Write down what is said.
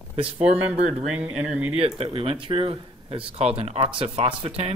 This four-membered ring intermediate that we went through is called an oxaphosphetane.